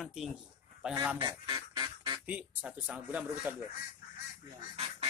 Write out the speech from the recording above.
Tinggi, panjang lamo. Tapi 1,5 bulan baru batalua. Ya.